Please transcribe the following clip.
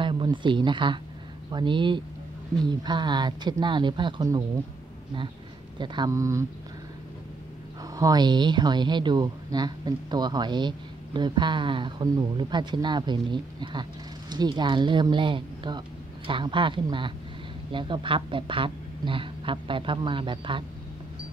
บนสีนะคะ วันนี้ มีผ้าเช็ดหน้าหรือผ้าขนหนูนะ จะทำ หอยให้ดูนะ เป็นตัวหอยโดยผ้าขนหนูหรือผ้าเช็ดหน้าผืนนี้นะคะ วิธีการเริ่มแรกก็กางผ้าขึ้นมา แล้วก็พับแบบพัดนะ พับไปพับมาแบบพัด